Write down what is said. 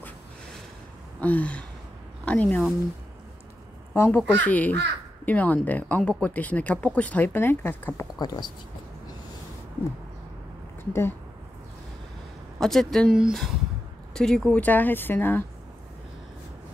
아니면 왕벚꽃이 유명한데 왕벚꽃 대신에 겹벚꽃이 더 예쁘네. 그래서 겹벚꽃 가져왔을 수도 있고. 근데 어쨌든 드리고자 했으나.